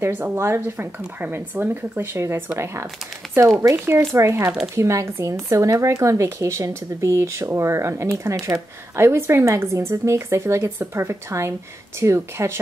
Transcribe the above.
There's a lot of different compartments, so let me quickly show you guys what I have. So right here is where I have a few magazines. So whenever I go on vacation to the beach or on any kind of trip, I always bring magazines with me because I feel like it's the perfect time to catch